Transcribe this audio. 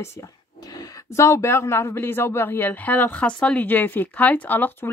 Spécial. Sauber، نعرف بلي sauber هي الحالة الخاصة اللي جاية في kite، alors.